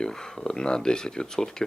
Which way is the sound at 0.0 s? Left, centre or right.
Centre.